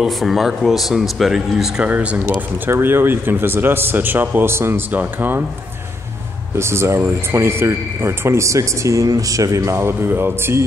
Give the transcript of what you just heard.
From Mark Wilson's Better Used Cars in Guelph, Ontario. You can visit us at shopwilsons.com. This is our 2016 Chevy Malibu LT.